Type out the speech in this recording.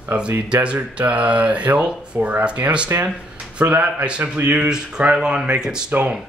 Of the desert hill for Afghanistan. For that, I simply used Krylon Make It Stone.